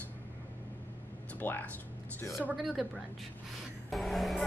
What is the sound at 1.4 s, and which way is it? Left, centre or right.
Speech, left.